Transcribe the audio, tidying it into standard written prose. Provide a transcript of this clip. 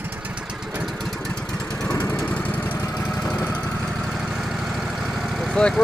Looks like we're